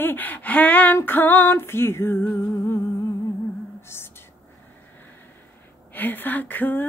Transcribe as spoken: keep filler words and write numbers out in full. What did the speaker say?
And confused. If I could.